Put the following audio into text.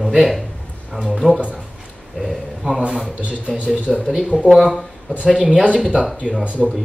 ので、農家さん、ファーマーズマーケット出店してる人だったり、ここはあと最近宮地豚っていうのがすごく。